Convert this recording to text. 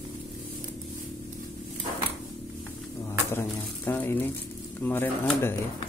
Wah, ternyata ini kemarin ada ya.